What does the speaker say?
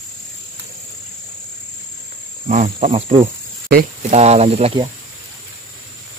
Mantap Mas Bro. Oke, kita lanjut lagi ya.